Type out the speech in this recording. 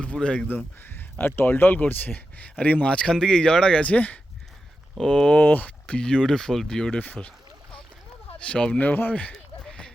পুরো একদম, আর টলটল করছে। আর এই মাঝখান থেকে এই জায়গাটা গেছে, ও বিউটিফুল বিউটিফুল, স্বপ্নেও ভাবে।